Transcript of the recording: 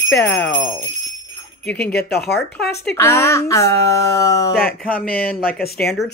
Bells. You can get the hard plastic ones that come in like a standard